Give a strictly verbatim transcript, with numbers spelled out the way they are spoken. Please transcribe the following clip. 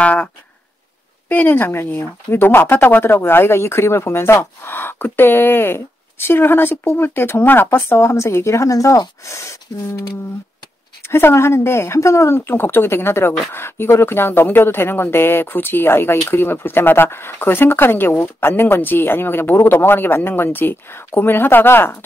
빼는 장면이에요. 이게 너무 아팠다고 하더라고요. 아이가 이 그림을 보면서 그때 실을 하나씩 뽑을 때 정말 아팠어 하면서 얘기를 하면서 음, 회상을 하는데 한편으로는 좀 걱정이 되긴 하더라고요. 이거를 그냥 넘겨도 되는 건데 굳이 아이가 이 그림을 볼 때마다 그걸 생각하는 게 오- 맞는 건지 아니면 그냥 모르고 넘어가는 게 맞는 건지 고민을 하다가.